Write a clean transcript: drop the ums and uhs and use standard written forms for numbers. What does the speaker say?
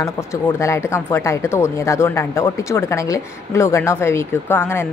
കുറച്ച് കൂടുതലായിട്ട് കംഫർട്ടായിട്ട് തോന്നിയത്. അതുകൊണ്ടാണ് കേട്ടോ. ഒട്ടിച്ചു കൊടുക്കണമെങ്കിൽ ഗ്ലൂ ഗണ്ണോ ഫെവിക്വിക്കോ അങ്ങനെ.